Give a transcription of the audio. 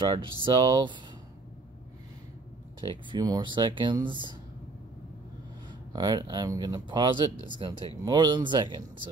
Start itself. Take a few more seconds. Alright, I'm gonna pause it. It's gonna take more than a second. So.